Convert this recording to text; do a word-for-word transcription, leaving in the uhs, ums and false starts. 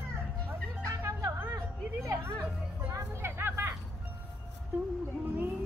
तुम हुए।